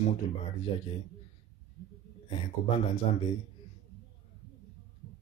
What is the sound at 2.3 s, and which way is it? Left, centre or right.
Speech, left.